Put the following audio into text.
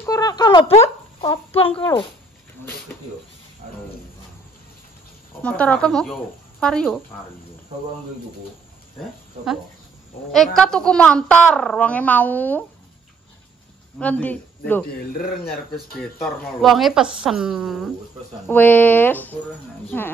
Ora kalau bot kobong kalau. Motor apa mau? Vario. Vario. Sapa nggih tuku? Eh? Hah? Eka tuku motor, wonge mau. Ngendi? Lho. Dealer nyervis betor mau. Wonge pesen. Wis pesen. Wis. Syukur.